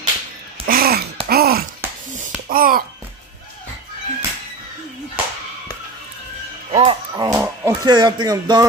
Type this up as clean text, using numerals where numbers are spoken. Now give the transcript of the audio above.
Okay, I think I'm done.